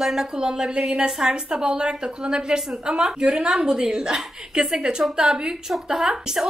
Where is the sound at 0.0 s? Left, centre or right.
Centre.